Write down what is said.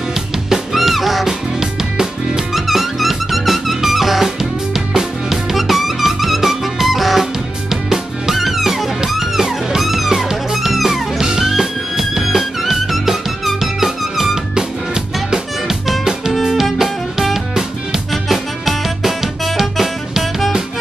(no speech)